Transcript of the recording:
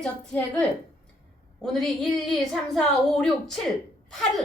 저택을 오늘이 1, 2, 3, 4, 5, 6, 7, 8.